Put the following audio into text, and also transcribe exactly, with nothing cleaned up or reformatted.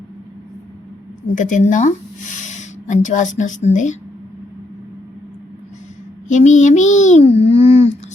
ఇంకా తిందాం, మంచి వాసన వస్తుంది. Yummy yummy.